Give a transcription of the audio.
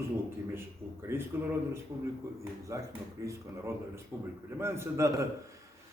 Злуки між Українською Народною Республікою і Західноукраїнською Народною Республікою. Для мене ця дата.